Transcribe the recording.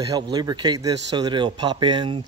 To help lubricate this so that it'll pop in.